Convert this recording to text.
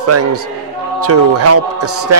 Things to help establish.